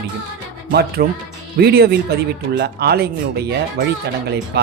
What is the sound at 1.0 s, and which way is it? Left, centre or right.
Speech, right.